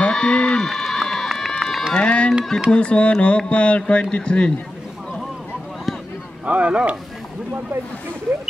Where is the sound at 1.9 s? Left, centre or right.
Left.